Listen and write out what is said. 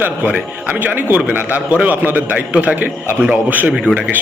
করে। আমি জানি করবে না, তারপরেও আপনাদের দায়িত্ব থাকে, আপনারা অবশ্যই ভিডিওটাকে।